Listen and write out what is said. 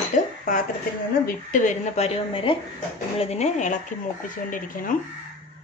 പാത്രത്തിൽ നിന്ന് വിട്ട് വരുന്ന പരുവം വരെ നമ്മളിതിനെ ഇളക്കി മൂപ്പിച്ചുകൊണ്ടിരിക്കണം.